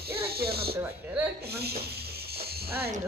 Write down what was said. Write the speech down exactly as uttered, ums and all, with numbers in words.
Quiere, que ya no te va a querer, que no. Ay, no.